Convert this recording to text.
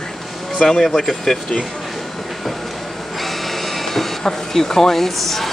Because I only have like a 50. I have a few coins.